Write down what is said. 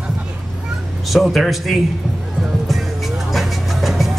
So thirsty.